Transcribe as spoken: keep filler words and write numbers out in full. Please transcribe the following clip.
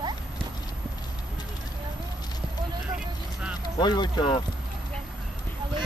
Pojď, Vojto.